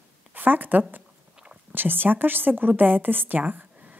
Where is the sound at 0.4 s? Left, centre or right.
Right.